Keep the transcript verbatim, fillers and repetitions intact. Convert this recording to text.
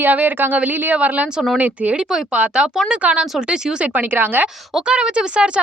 இருக்காங்க, வெளியிலேயே வரலன்னு சொன்னோடனே தேடி போய் பார்த்தா பொண்ணு காணான்னு சொல்லிட்டு சூசைட் பண்ணிக்கிறாங்க. உட்கார வச்சு விசாரிச்சா.